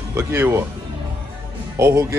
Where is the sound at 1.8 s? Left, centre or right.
Centre.